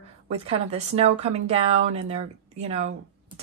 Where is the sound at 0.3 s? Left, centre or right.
Centre.